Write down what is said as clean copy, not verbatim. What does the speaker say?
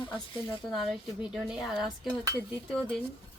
আজকে নতুন আরো একটি ভিডিও নিয়ে। আর আজকে হচ্ছে দ্বিতীয় দিন।